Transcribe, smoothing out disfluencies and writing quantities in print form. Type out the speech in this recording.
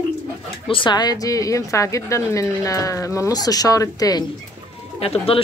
بص عادي ينفع جدا من نص الشهر التاني، يعني تفضلي.